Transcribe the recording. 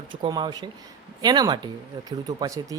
ચૂકવવામાં આવશે. એના માટે ખેડૂતો પાસેથી.